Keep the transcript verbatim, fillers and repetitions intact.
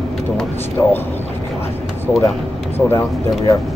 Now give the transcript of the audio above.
Don't want, oh, my God. Slow down. Slow down. There we are.